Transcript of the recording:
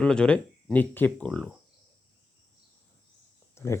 জোরে নিক্ষেপ করলো। তাহলে।